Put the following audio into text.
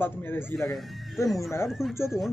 Tumi ede ji lage. Te mui mane hujjo tun.